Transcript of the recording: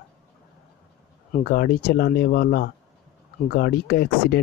गाड़ी चलाने वाला गाड़ी का एक्सीडेंट।